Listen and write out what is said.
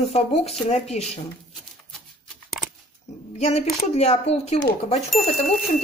Инфобоксе напишем. Я напишу для полкило кабачков. Это, в общем-то,